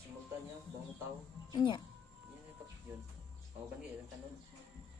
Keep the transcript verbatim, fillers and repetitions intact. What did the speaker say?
Sumulta niya, bang tao. Nya. Yan ay pag yun. Ang uban kay ilang kanon.